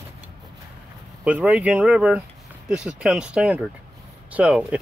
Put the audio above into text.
With Ragin River, this has come standard. So if